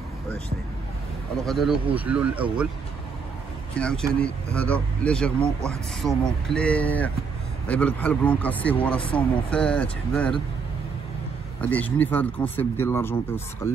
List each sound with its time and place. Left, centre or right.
1.4 s speech: centre
3.7 s speech: centre
9.0 s speech: centre
9.5 s speech: centre
11.6 s speech: centre